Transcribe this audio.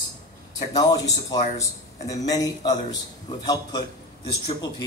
technology suppliers, and the many others who have helped put this Triple P